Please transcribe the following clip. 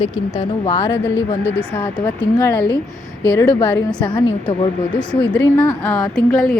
ಅದಕ್ಕಿಂತನೂ ವಾರದಲ್ಲಿ ಒಂದು ದಿವಸ ಅಥವಾ ತಿಂಗಳಲ್ಲಿ 2 ಬಾರಿಯೂ ಸಹ ನೀವು ತೊಗೊಳ್ಬೋದು. ಸೊ ಇದರಿಂದ ತಿಂಗಳಲ್ಲಿ.